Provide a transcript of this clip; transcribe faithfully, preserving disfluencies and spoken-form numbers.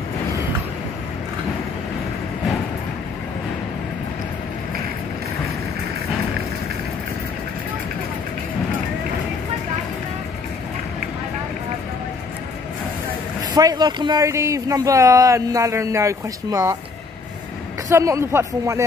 Freight locomotive number, I don't know, question mark. Because I'm not on the platform right now.